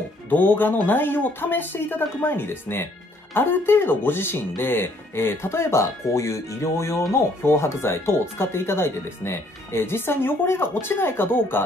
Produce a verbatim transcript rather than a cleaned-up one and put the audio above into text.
動画の内容を試していただく前にですね、ある程度ご自身で、えー、例えばこういう医療用の漂白剤等を使っていただいてですね、えー、実際に汚れが落ちないかどうか。